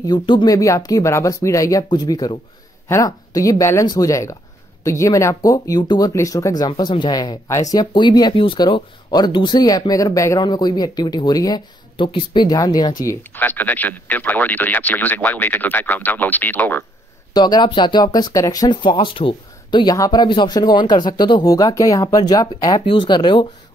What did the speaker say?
YouTube में भी आपकी बराबर स्पीड आएगी, आप कुछ भी करो, है ना, तो ये बैलेंस हो जाएगा। तो ये मैंने आपको यूट्यूब और प्ले स्टोर का एग्जांपल समझाया है। ऐसे आप कोई भी ऐप यूज करो और दूसरी ऐप में अगर बैकग्राउंड में कोई भी एक्टिविटी हो रही है तो किस पे ध्यान देना चाहिए। Fast connection. Give priority to the apps you're using while making the background download speed lower. तो अगर आप चाहते हो आपका कनेक्शन फास्ट हो तो यहाँ पर आप इस ऑप्शन को ऑन कर सकते हो। तो होगा क्या, यहाँ पर जो आप ऐप यूज कर रहे हो।